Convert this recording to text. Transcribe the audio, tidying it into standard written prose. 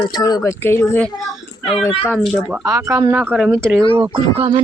થોડુંક જ કર્યું છે. આવું કંઈક કામ મિત્રો, આ કામ ના કરે મિત્રો, એવું અઘરું કામ.